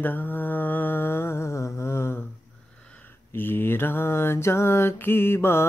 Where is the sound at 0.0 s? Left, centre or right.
Left.